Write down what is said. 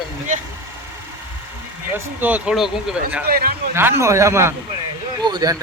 રસ્તો થોડો શું કહેવાય, નાનો છે, આમાં બહુ ધ્યાન.